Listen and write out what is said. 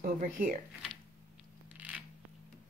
Over here.